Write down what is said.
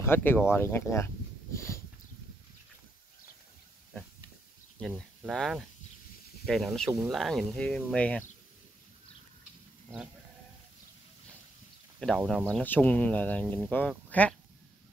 Hết cái gò này nha cả nhà. Nhìn lá này. Cây nào nó sung lá nhìn thấy mê ha. Đó. Cái đầu nào mà nó sung là nhìn có khác.